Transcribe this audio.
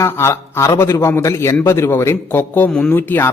60 രൂപ മുതൽ 80 രൂപ വരെയും, കൊക്കോ 360.